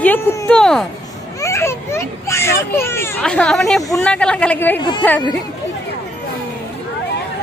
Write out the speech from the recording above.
ஏ குத்தும் அவனே புண்ணாக்கெல்லாம் கலக்கி வை, குத்தாது.